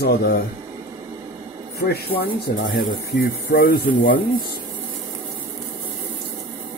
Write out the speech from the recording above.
Are the fresh ones, and I have a few frozen ones.